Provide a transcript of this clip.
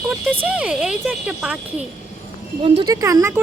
করতেছে। এই যে একটা পাখি, বন্ধুটা কান্না।